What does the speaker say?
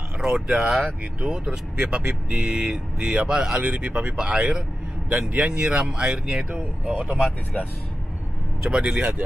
roda gitu, terus pipa-pipa di apa, aliri pipa-pipa air, dan dia nyiram airnya itu otomatis, guys. Coba dilihat ya.